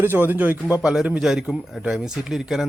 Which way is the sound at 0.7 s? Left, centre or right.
Centre.